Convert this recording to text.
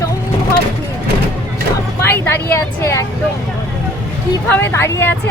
অসম্ভব ভিড়, সবাই দাঁড়িয়ে আছে একদম, কিভাবে দাঁড়িয়ে আছে।